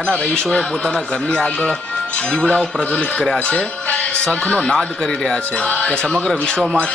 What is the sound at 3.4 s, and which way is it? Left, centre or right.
Music, left.